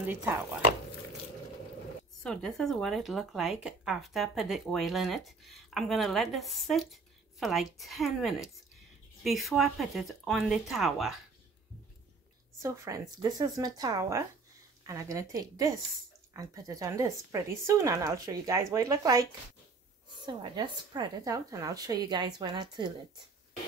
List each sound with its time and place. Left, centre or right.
0.0 s speech: centre
2.2 s speech: centre
12.6 s speech: centre
20.2 s speech: centre